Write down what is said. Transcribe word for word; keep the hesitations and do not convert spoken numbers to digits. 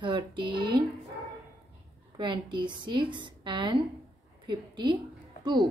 thirteen, twenty-six and fifty-two.